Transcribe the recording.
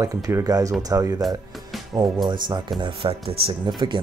Of computer guys will tell you that, oh, well, it's not going to affect it significantly.